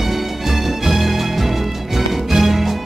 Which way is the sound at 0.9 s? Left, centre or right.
Centre.